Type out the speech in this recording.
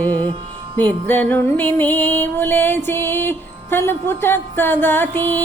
నిద్ర నుండి నీవు లేచి తలుపు చక్కగా.